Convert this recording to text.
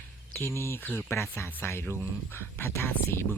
ที่นี่คือปราสาทสายรุ้ง พระธาตุศรีบึง